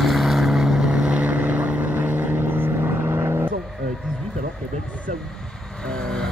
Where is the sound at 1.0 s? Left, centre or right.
Right.